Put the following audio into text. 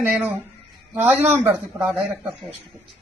నేను రాజీనామా పెడతా ఇప్పుడు ఆ డైరెక్టర్ పోస్ట్కి.